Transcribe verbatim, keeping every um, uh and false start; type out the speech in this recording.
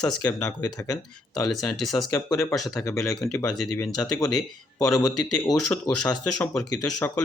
Subscribe না করে থাকেন, তাহলে চ্যানেলটি সাবস্ক্রাইব করে পাশে থাকা বেল আইকনটি বাজিয়ে দিবেন, যাতে করে পরবর্তীতে ঔষধ ও স্বাস্থ্য সম্পর্কিত সকল।